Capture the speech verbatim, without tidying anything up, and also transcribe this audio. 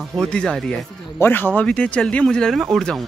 होती जा रही है और हवा भी तेज चल रही है, मुझे लग रहा है मैं उड़ जाऊँ।